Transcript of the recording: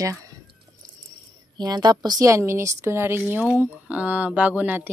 Yan, tapos yan, minist ko na rin yung bago natin.